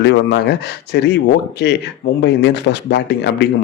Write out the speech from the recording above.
வந்தாங்க. சரி okay, Mumbai Indians first batting அப்படிங்கும்.